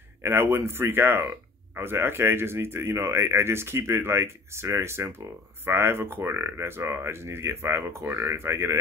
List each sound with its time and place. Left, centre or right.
0.2 s speech: right